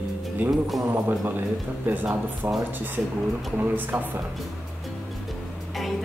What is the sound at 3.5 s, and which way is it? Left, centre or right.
Speech, right.